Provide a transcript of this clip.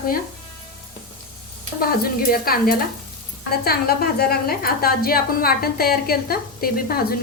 भाजून घेऊया कांद्याला. आता चांगला भाजायला लागलाय. आता जे आपण वाटण तयार केलं ते बी भाजून.